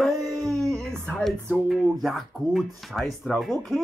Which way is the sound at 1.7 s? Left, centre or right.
Centre.